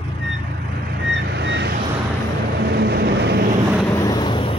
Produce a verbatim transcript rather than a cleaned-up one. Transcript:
(no speech)